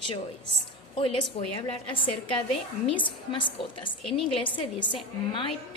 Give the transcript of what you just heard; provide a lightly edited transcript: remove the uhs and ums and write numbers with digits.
Joyce. Hoy les voy a hablar acerca de mis mascotas. En inglés se dice my.